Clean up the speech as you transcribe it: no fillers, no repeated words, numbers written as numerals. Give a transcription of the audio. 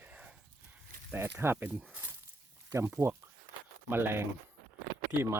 แต่ถ้าเป็น จำพวก แมลง ที่มา